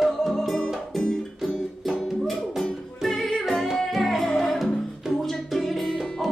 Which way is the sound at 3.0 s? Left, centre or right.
Centre.